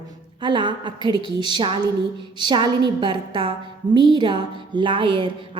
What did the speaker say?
అలా అక్కడికి శాలిని, శాలిని భర్త, మీరా, లాయర్.